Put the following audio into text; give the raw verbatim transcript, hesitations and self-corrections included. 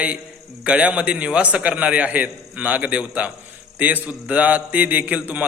गळ्यामध्ये निवास करणारे आहेत नागदेवता, ते सुद्धा ते देखील तुम्हाला.